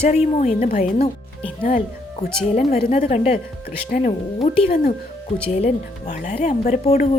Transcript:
തിരിച്ചറിയുമോ എന്ന് ഭയന്നു. എന്നാൽ കുചേലൻ വരുന്നത് കണ്ട് കൃഷ്ണൻ ഓടി വന്നു. കുചേലൻ വളരെ അമ്പരപ്പോടുകൂടി.